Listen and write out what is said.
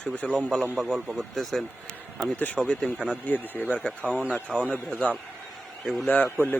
বসে লম্বা লম্বা গল্প করতেছেন। আমি তো সবই এতিমখানা দিয়ে দিছি, এবার খাওয়ানো ভেজাল এগুলা করলে।